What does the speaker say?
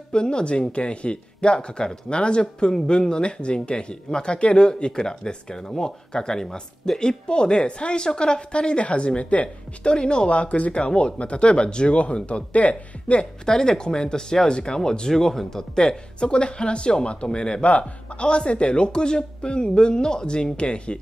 分の人件費がかかると。70分分のね、人件費。まあ、かけるいくらですけれども、かかります。で、一方で、最初から2人で始めて、1人のワーク時間を、まあ、例えば15分取って、で、2人でコメントし合う時間を15分取って、そこで話をまとめれば、合わせて60分分の人件費。